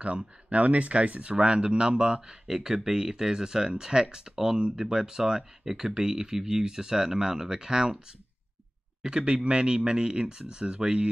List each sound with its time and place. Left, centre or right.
0.0 s speech: right
2.4 s speech: centre
9.0 s speech: right